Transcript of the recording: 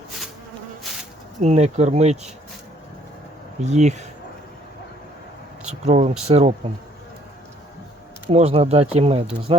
Не кормить їх цукровим сиропом. Можна дати і меду.